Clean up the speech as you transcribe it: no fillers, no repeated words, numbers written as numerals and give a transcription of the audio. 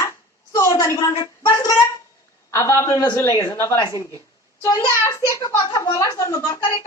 চোর দানি কোন বাসা তো বেরা। আবার আপনার না চলে গেছেন, আবার আসেন কি? চলে আসছি একটা কথা বলার জন্য, দরকার।